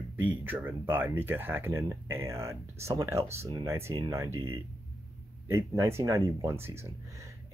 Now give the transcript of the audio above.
Be driven by Mika Hakkinen and someone else in the 1991 season.